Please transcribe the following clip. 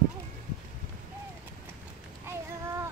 Ayo.